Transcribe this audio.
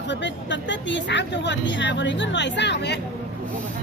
ข่อยไปตั้งแต่ตี 3 จนฮอดตี 5 บ่ได้เงิน 120 แหม